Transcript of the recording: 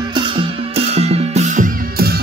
(no speech)